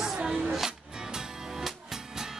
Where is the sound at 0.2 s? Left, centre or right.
Right.